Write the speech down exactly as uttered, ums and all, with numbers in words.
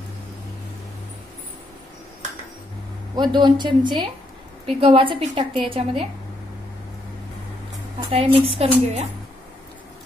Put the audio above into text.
व दोन चमचे गव्हाचं पीठ टाकते याच्यामध्ये. आता हे मिक्स करून घेऊया.